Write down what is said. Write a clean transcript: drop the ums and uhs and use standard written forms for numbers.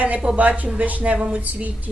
Не побачим в вишневому цвіті.